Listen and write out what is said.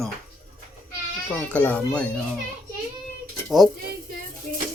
Ito ang kalamay. Oh. Op.